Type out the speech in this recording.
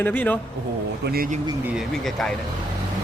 นะพี่เนาะ โอ้โห ตัวนี้ยิ่งวิ่งดีวิ่งไกลๆนะ